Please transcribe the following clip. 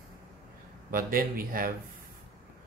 But then we have